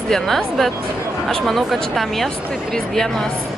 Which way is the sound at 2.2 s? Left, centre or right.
Centre.